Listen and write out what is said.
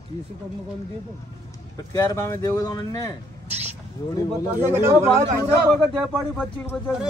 30 कम कौन दिए तो? फिर क्या रुपए में दोगे तो उन्होंने? जोड़ी बोलो। भाई, दूसरे को दे पड़ी बच्ची को बच्चे।